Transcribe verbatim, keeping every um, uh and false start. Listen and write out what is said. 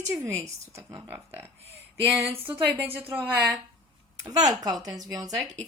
W miejscu tak naprawdę. Więc tutaj będzie trochę walka o ten związek i